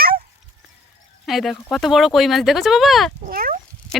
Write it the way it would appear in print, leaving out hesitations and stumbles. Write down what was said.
এই দেখো কত বড় কই মাছ, দেখেছো বাবা?